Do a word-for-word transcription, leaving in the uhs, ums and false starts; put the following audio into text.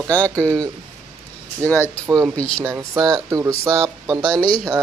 ការគឺយើងអាចធ្វើអំពីឆ្នាំងសាកទូរស័ព្ទប៉ុន្តែនេះ។